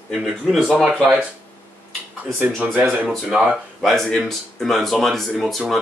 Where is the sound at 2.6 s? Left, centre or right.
Right.